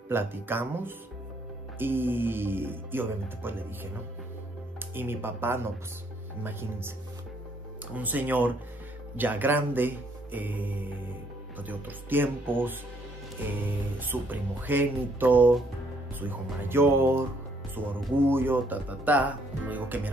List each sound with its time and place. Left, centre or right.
0.1 s speech: right
7.9 s speech: right
13.9 s speech: right
16.7 s speech: right
17.8 s speech: right
18.1 s speech: right
18.7 s speech: right